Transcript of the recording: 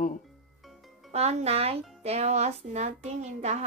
One night there was nothing in the